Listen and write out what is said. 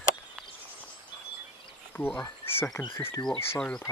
Brought a second 50 watt solar panel.